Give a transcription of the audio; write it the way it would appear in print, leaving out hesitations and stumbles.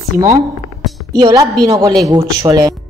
Io l'abbino con le gocciole.